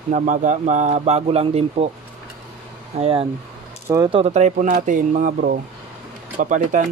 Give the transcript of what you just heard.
Na mabago lang din po. Ayan. So ito, tatry po natin mga bro. Papalitan.